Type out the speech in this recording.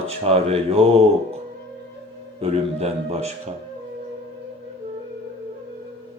Çare yok ölümden başka.